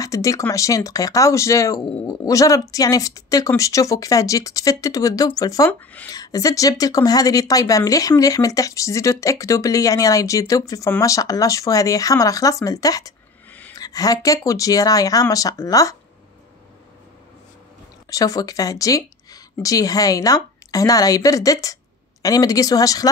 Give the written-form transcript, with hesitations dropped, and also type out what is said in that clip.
تدي لكم 20 دقيقة. وجربت يعني فتت لكم باش تشوفوا كيفاه تجي تتفتت وتذوب في الفم. زدت جبت لكم هذه اللي طايبه مليح مليح من تحت باش تزيدوا تأكدوا باللي يعني راهي تجي تذوب في الفم ما شاء الله. شوفوا هذه حمراء خلاص من تحت هكاك وتجي رايعه ما شاء الله. شوفوا كيفاه تجي هايلة. هنا راهي بردت، يعني ما تقيسوهاش خلاص.